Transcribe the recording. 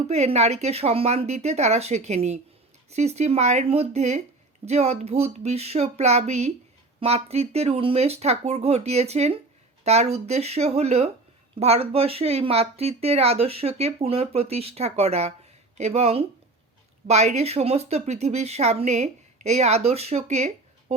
রূপে নারীকে সম্মান দিতে তারা শেখেনি। শ্রী শ্রী মায়ের মধ্যে যে অদ্ভুত বিশ্বপ্লাবী মাতৃত্বের উন্মেষ ঠাকুর ঘটিয়েছেন, তার উদ্দেশ্য হল ভারতবর্ষে এই মাতৃত্বের আদর্শকে পুনঃপ্রতিষ্ঠা করা এবং বাইরে সমস্ত পৃথিবীর সামনে এই আদর্শকে।